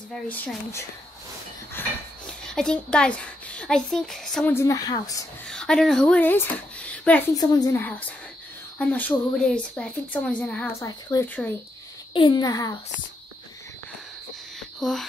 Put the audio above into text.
Very strange. I think, guys, I think someone's in the house. I don't know who it is, but I think someone's in the house. I'm not sure who it is, but I think someone's in the house, like literally in the house. Well,